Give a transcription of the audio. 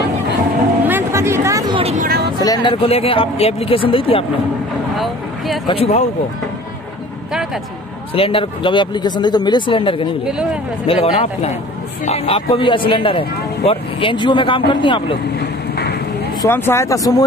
मैं तो कभी मोड़ी मोड़ा। सिलेंडर को लेके आप एप्लीकेशन दी थी आपने? कछु भाव को? का कछु? सिलेंडर जब एप्लीकेशन दी तो मिले सिलेंडर के नहीं मिले? मिलो है हमें। मिल गया ना आपने? आपको भी सिलेंडर है और एनजीओ में काम करती हैं आप लोग? स्वयं सहायता समूह।